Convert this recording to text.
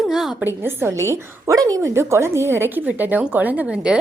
அப்படின்னு சொல்லி உடனே வந்து குழந்தைய இறக்கி விட்டதும் குழந்தை வந்து